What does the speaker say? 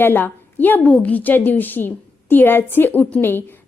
या भोगीच्या दिवशी तिळाचे उटणे.